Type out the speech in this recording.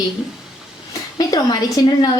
મિત્રો, મારી ચેનલ નવી